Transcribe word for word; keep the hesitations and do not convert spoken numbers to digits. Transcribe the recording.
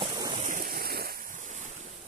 (no speech)